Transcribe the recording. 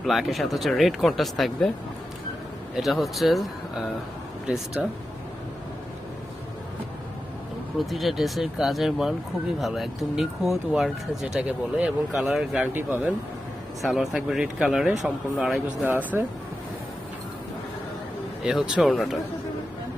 ব্ল্যাকের সাথে হচ্ছে রেড কন্ট্রাস্ট থাকবে। এটা হচ্ছে ড্রেসটা। প্রতিটা ড্রেসের কাজের মান খুবই ভালো, একদম নিখুঁত ওয়ার্ক যেটাকে বলে, এবং কালারের গ্যারান্টি পাবেন। সালোয়ার থাকবে রেড কালারে, সম্পূর্ণ 2.5 গজ দেওয়া আছে। এ হচ্ছে ওড়নাটা।